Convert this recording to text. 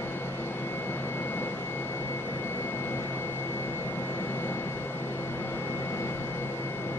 (no speech)